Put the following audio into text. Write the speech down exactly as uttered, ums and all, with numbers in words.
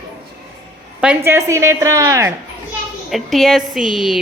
પંચ્યાસી ને ત્રણ અઠ્યાસી.